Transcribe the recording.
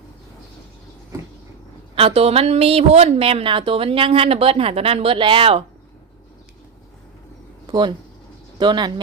เอาตัวมันมีพุ่นแม่มนะเอาตัวมันยังหันน่ะเบิดหาตัวนั้นเบิดแล้ว พุ่น ตัวนั้น